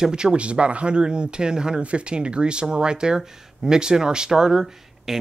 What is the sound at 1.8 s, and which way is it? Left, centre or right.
Speech, right.